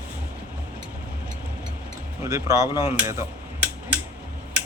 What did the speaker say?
ఇది ప్రాబ్లం ఉంది ఏదో.